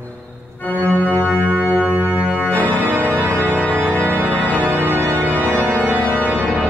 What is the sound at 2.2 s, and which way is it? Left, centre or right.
Organ, right.